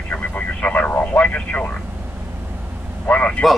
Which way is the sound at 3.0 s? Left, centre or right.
Left.